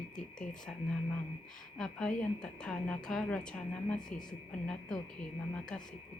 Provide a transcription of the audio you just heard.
Iti tesa nāmaṃ. Abhayantadā nāgarājānamāsi, supaṇṇato khemamakāsi buddho.